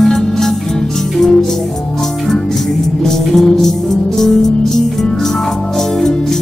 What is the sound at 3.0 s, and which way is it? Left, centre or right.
Music, centre.